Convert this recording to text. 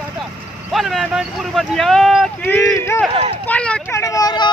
बोल मैं पूर्वजिया की।